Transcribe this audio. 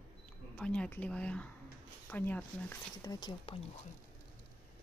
Понятливая. Понятная. Кстати, давайте я понюхаю.